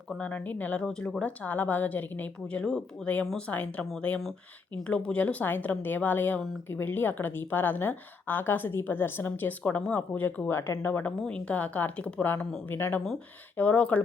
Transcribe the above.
అనుకున్నానండి. నెల రోజులు కూడా చాలా బాగా జరిగినాయి పూజలు. ఉదయము సాయంత్రం, ఉదయము ఇంట్లో పూజలు, సాయంత్రం దేవాలయానికి వెళ్ళి అక్కడ దీపారాధన, ఆకాశ దీప దర్శనం చేసుకోవడము, ఆ పూజకు అటెండ్ అవ్వడము, ఇంకా కార్తీక పురాణము వినడము, ఎవరో ఒకళ్ళు.